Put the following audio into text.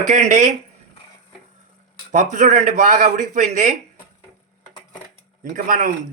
Okay అండి, పప్పు చూడండి బాగా ఉడికిపోయింది. ఇంకా మనం